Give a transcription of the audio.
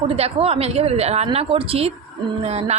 দেখো, আমি আজকে রান্না করছি।